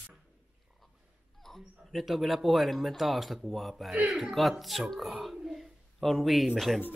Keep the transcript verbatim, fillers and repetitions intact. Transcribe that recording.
Nyt on vielä puhelimen taustakuvaa päivitetty. Katsokaa. On viimeisen.